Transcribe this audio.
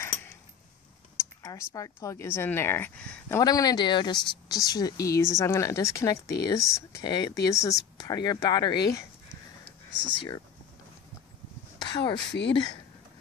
Our spark plug is in there. Now what I'm going to do, just for the ease, is I'm going to disconnect these. Okay, these is part of your battery. This is your power feed.